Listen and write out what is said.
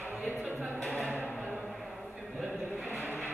Aber jetzt wird es halt kein Wetter, weil man.